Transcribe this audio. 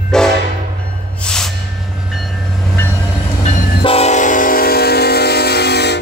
(no speech)